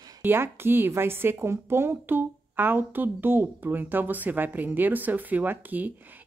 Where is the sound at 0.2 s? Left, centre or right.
Right.